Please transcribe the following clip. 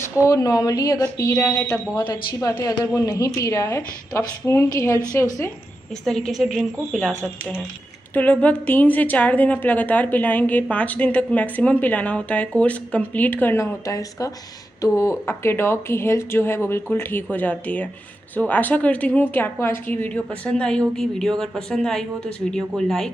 इसको नॉर्मली अगर पी रहा है तब बहुत अच्छी बात है, अगर वो नहीं पी रहा है तो आप स्पून की हेल्प से उसे इस तरीके से ड्रिंक को पिला सकते हैं। तो लगभग 3 से 4 दिन आप लगातार पिलाएंगे, 5 दिन तक मैक्सिमम पिलाना होता है, कोर्स कंप्लीट करना होता है इसका, तो आपके डॉग की हेल्थ जो है वो बिल्कुल ठीक हो जाती है। आशा करती हूँ कि आपको आज की वीडियो पसंद आई होगी। वीडियो अगर पसंद आई हो तो इस वीडियो को लाइक।